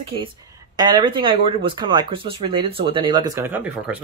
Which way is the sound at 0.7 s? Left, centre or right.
Centre.